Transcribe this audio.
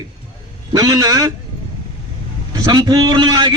ನಮ್ಮನ್ನ ಸಂಪೂರ್ಣವಾಗಿ.